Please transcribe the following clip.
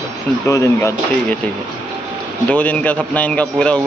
2 दिन का, ठीक है ठीक है। 2 दिन का सपना इनका पूरा हुआ।